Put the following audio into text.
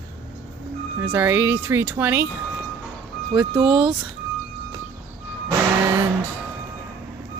There's our 8320 with duals, and